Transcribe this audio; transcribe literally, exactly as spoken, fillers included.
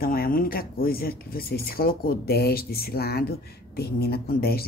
Então, é a única coisa que você, se colocou dez desse lado, termina com dez.